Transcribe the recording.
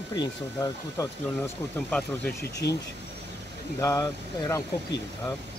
Prins-o, dar cu toți, eu născut în 45, dar eram copil, da?